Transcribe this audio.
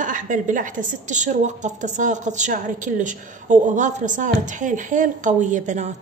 احبل بلعته 6 أشهر وقف تساقط شعري كلش، واظافري صارت حيل حيل قوية بنات.